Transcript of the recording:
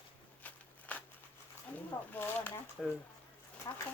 อันนี้บอกบ่นะ เออ ผัก